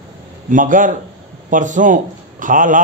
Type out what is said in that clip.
मगर परसों हालात।